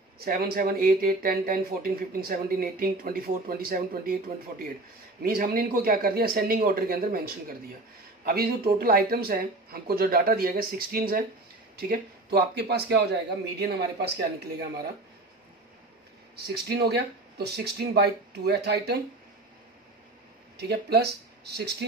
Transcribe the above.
7 7 8 8 10 10 14 15 17 18 24 27 28 20 48। Means हमने इनको क्या कर दिया, असेंडिंग ऑर्डर के अंदर मेंशन कर दिया। अभी जो टोटल आइटम्स हैं, हमको जो डाटा दिया गया 16 है, ठीक है। तो आपके पास क्या हो जाएगा, मीडियन हमारे पास क्या निकलेगा हमारा 16 हो गया, तो 16 by 2th item, ठीक है, प्लस 16।